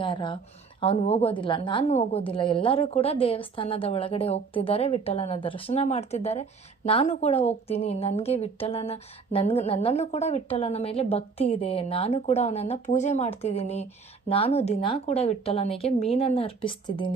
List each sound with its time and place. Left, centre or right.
0.0 s a woman's voice: centre